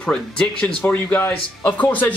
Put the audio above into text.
predictions for you guys. Of course, as